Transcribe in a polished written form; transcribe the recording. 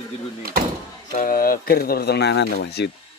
Jerone. Seger tur tenanan to, Mas Yud.